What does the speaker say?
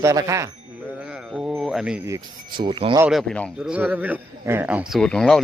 แต่ราคา โอ้ อันนี้อีกสูตรของเราเด้อพี่น้อง สูตรของเราเด้อพี่น้อง เออเอาสูตรของเรา